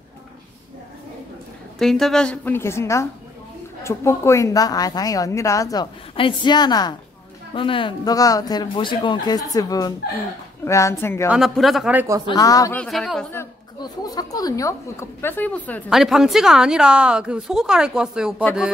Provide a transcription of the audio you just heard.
또 인터뷰하실 분이 계신가? 족보 꼬인다? 아, 당연히 언니라 하죠. 아니, 지안아, 너는 너가 모시고 온 게스트분 왜 안 챙겨? 아, 나 브라자 갈아입고 왔어요. 아니, 아, 브라자 갈아입고 제가 오늘 그거 속옷 샀거든요. 그거 뺏어 입었어요. 제가. 아니, 방치가 아니라 그 속옷 갈아입고 왔어요, 오빠들.